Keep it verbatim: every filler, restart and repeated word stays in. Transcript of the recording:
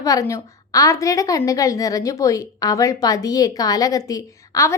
പറഞ്ഞു. ആർദ്രയുടെ കണ്ണുകൾ നിറഞ്ഞുപോയി. അവൾ പതിയെ കാലകത്തി. അവൻ.